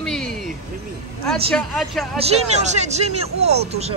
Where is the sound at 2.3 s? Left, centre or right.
Right.